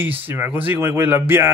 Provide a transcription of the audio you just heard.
Così come quella bianca.